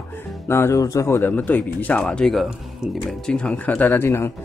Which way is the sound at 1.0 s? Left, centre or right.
Left.